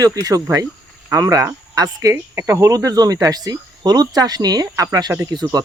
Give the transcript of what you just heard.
প্রিয় কৃষক ভাই, আমরা আজকে একটা হলুদের জমিতে আসছি। হলুদ চাষ নিয়ে আপনার সাথে কিছু কথা।